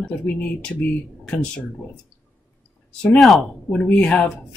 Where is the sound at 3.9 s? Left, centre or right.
Centre.